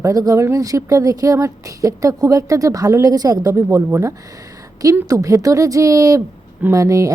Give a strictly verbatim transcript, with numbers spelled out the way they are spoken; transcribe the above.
তো গভর্নমেন্ট শিপটা দেখে আমার ঠিক একটা খুব একটা যে ভালো লেগেছে একদমই বলবো না, কিন্তু ভেতরে যে মানে।